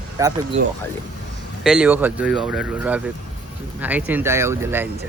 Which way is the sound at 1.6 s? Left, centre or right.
Centre.